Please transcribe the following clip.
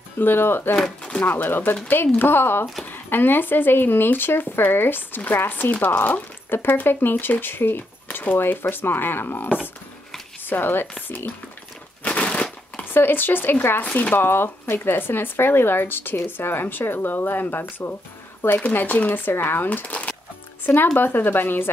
Little, not little, but big ball. And this is a Nature First grassy ball, the perfect nature treat toy for small animals. So let's see. So it's just a grassy ball like this, and it's fairly large too, so I'm sure Lola and Bugs will like nudging this around. So now both of the bunnies